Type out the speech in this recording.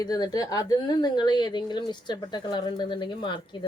ചെയ്ത് തന്നിട്ട് അതിൽ നിന്ന് നിങ്ങൾ ഏതെങ്കിലും ഇഷ്ടപ്പെട്ട കളർ ഉണ്ടെന്നുണ്ടെങ്കിൽ മാർക്ക് ചെയ്ത്.